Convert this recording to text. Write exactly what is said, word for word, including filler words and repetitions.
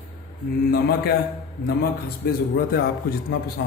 नमक है, नमक हस्बे ज़रूरत है, आपको जितना पसंद।